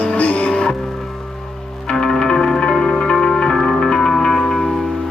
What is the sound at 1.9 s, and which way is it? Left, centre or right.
Music, centre.